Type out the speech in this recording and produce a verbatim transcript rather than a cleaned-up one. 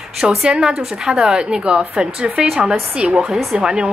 首先呢，就是它的那个粉质非常的细，我很喜欢那种。